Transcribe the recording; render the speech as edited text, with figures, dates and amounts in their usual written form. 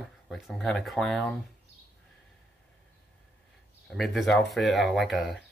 Like some kind of clown. I made this outfit out of like a